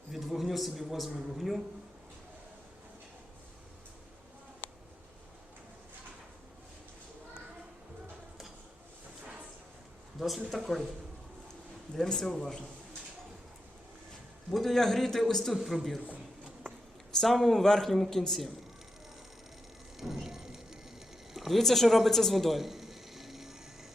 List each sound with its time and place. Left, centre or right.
0.1 s a man's voice: centre
10.2 s a man's voice: centre
12.0 s speech: centre
14.5 s speech: centre
15.5 s a man's voice: centre
17.2 s speech: centre
20.0 s a sound: centre
21.3 s a sound: centre
21.6 s speech: centre